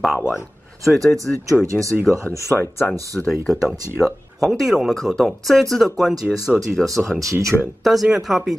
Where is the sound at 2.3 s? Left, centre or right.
Left.